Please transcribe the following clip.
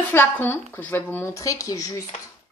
Le flacon que je vais vous montrer qui est juste.